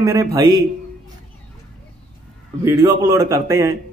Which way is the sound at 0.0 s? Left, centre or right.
Centre.